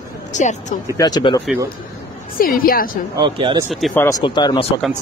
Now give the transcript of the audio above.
Certo. Ti piace Bello Figo? Sì, mi piace. Ok, adesso ti farò ascoltare una sua canzone.